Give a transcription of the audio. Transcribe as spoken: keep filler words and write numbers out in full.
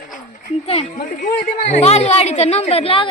काय बालवाडीचा नंबर लाग.